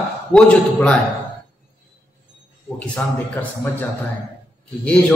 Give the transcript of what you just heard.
वो जो टुकड़ा है वो किसान देखकर समझ जाता है कि ये जो।